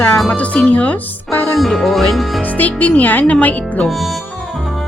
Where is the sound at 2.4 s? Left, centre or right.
Left.